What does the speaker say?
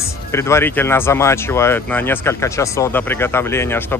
Предварительно замачивают на несколько часов до приготовления, чтобы